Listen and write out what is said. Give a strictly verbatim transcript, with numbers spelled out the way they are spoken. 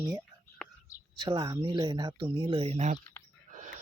นี้ ฉลามนี่เลยนะครับ ตรงนี้เลยนะครับ